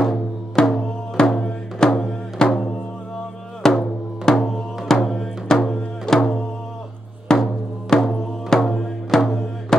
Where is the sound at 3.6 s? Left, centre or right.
Centre.